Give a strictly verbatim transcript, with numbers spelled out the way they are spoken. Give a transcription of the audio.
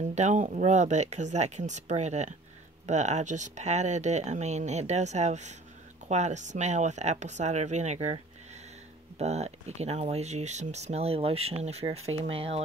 And don't rub it, 'cause that can spread it. But I just patted it. I mean, it does have quite a smell with apple cider vinegar, but you can always use some smelly lotion if you're a female.